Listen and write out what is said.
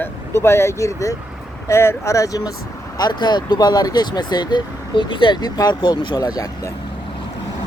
Dubai'ye girdi. Eğer aracımız arka dubaları geçmeseydi bu güzel bir park olmuş olacaktı.